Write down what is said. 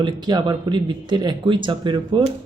কি আবার পড়ি, বৃত্তের একই চাপের উপর।